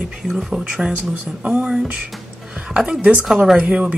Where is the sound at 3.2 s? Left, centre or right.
Centre.